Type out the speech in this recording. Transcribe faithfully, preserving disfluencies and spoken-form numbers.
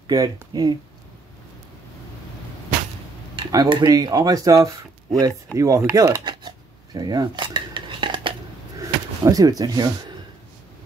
Good. Yay. I'm opening all my stuff with the Wahoo Killer. So yeah. Let's see what's in here.